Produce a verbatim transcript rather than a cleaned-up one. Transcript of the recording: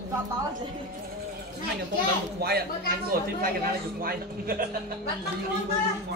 អញកំពុងដល់ខ្វាយអញក៏ទីផ្លាយកណាលេខ្វាយ។